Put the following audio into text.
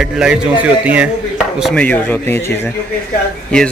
Light जो सी होती हैं उसमें यूज़ होती हैं चीज़ें। ये।